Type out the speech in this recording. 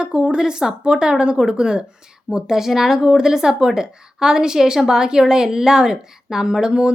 കൂടുതൽ സപ്പോർട്ട് അവിടെ നിന്ന് കൊടുക്കുന്നത്. മുത്തശ്ശനാണ് കൂടുതൽ സപ്പോർട്ട്. അതിനുശേഷം ബാക്കിയുള്ള എല്ലാവരും, നമ്മൾ.